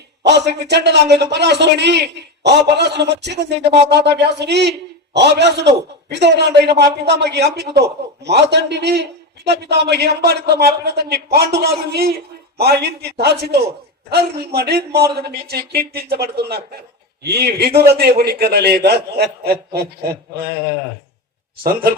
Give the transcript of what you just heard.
ఆ శక్తి చండలాంగ పరాశరుని, ఆ పరాశరుడు మచ్చేదైన మా తాత వ్యాసుని, ఆ వ్యాసుడు విధవరాండైన మా పితామహి అంబికతో మా తండ్రిని, పితామహి అంబాలితో మా పినతండ్రి పాండురాజుని, మా ఇంటి దాసితో ధర్మ నిర్మాణం మీచే కీర్తించబడుతున్న ఈ విదుర దేవుని కనలేదా? సందర్భ.